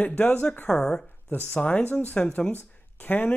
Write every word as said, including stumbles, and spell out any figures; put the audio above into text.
It does occur, the signs and symptoms can